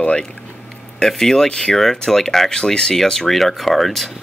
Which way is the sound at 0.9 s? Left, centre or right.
Centre.